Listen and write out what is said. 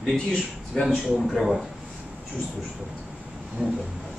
Летишь, тебя начало накрывать. Чувствуешь, что мутно.